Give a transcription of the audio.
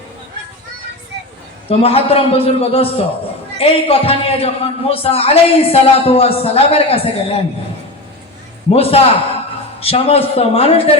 তো মহাতরম বুজুর্গ দোস্ত, এই কথা নিয়ে যখন মুসা আলাইহিস সালাতু ওয়াস সালামের কাছে গেলেন, মুসা সমস্ত মানুষদের।